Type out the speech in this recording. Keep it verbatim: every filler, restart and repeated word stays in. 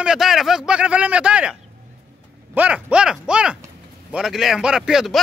Medalha, vai, bora valer a medalha. Bora, bora, bora. Bora, Guilherme, bora, Pedro, bora.